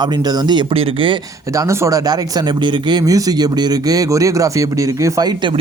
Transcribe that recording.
அப்படின்றது வந்து எப்படி இருக்குது, தனுஷோட டைரக்ஷன் எப்படி இருக்குது, மியூசிக் எப்படி இருக்குது, கொரியோகிராஃபி எப்படி இருக்குது, ஃபைட் எப்படி.